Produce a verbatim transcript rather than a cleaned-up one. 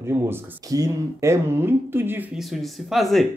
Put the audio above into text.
de músicas, que é muito difícil de se fazer.